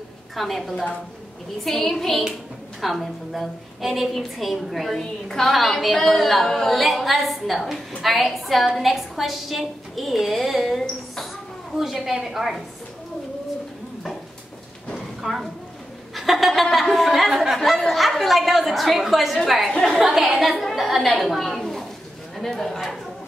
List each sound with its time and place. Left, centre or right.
0.4 s a woman's voice: centre
5.5 s a woman's voice: centre
15.0 s a sound: centre
16.9 s a woman's voice: centre